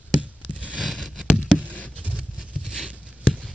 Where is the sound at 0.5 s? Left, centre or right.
Right.